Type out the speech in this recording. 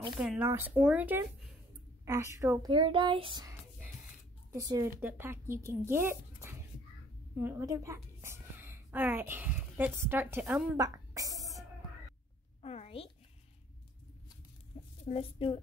Open Lost Origin, Astral Paradise. This is the pack you can get. What other packs? Alright, let's start to unbox. Alright, let's do